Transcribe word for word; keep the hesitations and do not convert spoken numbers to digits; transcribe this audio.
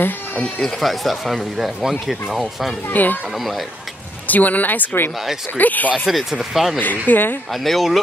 And in fact, it's that family there, one kid in the whole family. Yeah. And I'm like, Do you want an ice cream? Do you want that ice cream? But I said it to the family. Yeah. And they all looked.